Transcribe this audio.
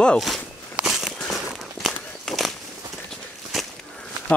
Well.